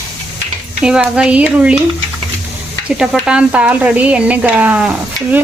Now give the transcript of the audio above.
ಇವಾಗ ಈರುಳ್ಳಿ ಚಿಟಪಟ ಅಂತ ಆಲ್ರೆಡಿ ಎಣ್ಣೆಗೆ ಫುಲ್.